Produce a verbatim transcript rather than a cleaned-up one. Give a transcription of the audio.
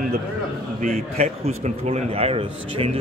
The, the tech who's controlling the iris changes.